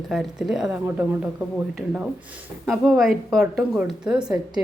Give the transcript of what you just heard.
കാര്യത്തിൽ അത് അങ്ങോട്ടും ഇങ്ങോട്ടൊക്കെ പോയിട്ടുണ്ടാവും. അപ്പോൾ വൈറ്റ് പാർട്ടും കൊടുത്ത് സെറ്റ്.